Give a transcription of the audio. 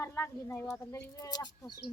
लागली नाही हो, आता लई वेळ लागतो.